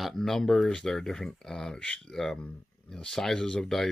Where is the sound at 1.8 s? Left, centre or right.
Left.